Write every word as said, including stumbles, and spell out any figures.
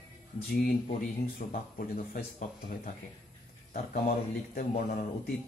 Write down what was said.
জিন, পরি, হিংস্র বাঘ পর্যন্ত ফয়েজপ্রাপ্ত হয়ে থাকে। তার কামালত লিখতে এবং বর্ণনার অতীত।